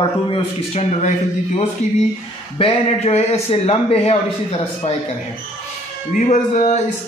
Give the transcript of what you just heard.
2 में उसकी standard rifle दी थी, उसकी भी बैनेट जो है ऐसे लंबे है और इसी तरह स्पाइकर है। व्यूअर्स, इस